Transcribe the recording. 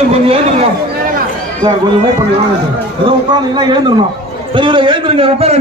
கொஞ்சம் எழுந்துருங்க சார், கொஞ்சம் மூவ் பண்ணி வாங்க சார். ஏதோ உட்காந்துங்கன்னா எழுந்துருணும். பெரியவரை எழுந்துருங்க, உட்கார.